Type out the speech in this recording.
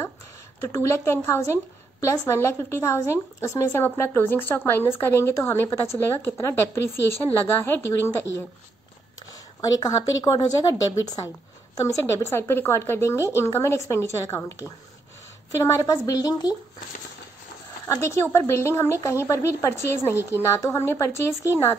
तो 2,10,000 प्लस 1,50,000, उसमें से हम अपना closing stock minus करेंगे तो हमें पता चलेगा कितना डेप्रिसिएशन लगा है during the year. और ये कहाँ पे रिकॉर्ड हो जाएगा, डेबिट साइड। तो हम इसे डेबिट साइड पे रिकॉर्ड कर देंगे income and expenditure account की। फिर हमारे पास बिल्डिंग थी। अब देखिए ऊपर बिल्डिंग हमने कहीं पर भी परचेज नहीं की, ना तो हमने परचेज की ना।